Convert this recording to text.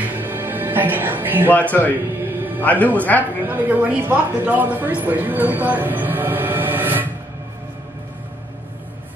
I can help you. Well, I tell you, I knew what was happening. My nigga, when he bought the doll in the first place, you really thought?